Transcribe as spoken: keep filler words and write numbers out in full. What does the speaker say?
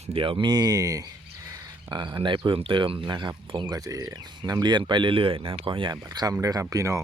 เดี๋ยวมี อ่าอันใดเพิ่มเติมนะครับ ผมก็จะนำเรียนไปเรื่อยๆนะครับขออนุญาตบัตรคำด้วยครับพี่น้อง